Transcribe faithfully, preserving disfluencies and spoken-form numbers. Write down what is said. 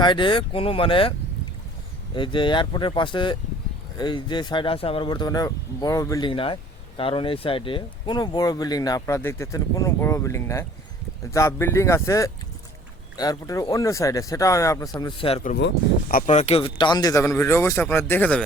সাইডে কোনো মানে এই যে এয়ারপোর্টের পাশে এই যে সাইড আছে আমার বর্তমানে বড় বিল্ডিং নাই, কারণ এই সাইডে কোনো বড় বিল্ডিং নাই। আপনারা দেখতেছেন কোনো বড় বিল্ডিং নাই। যা বিল্ডিং আছে এয়ারপোর্টের অন্য সাইডে, সেটাও আমি আপনার সামনে শেয়ার করব। আপনারা কেউ টান দিয়ে যাবেন ভিডিও, অবশ্যই আপনারা দেখে যাবেন।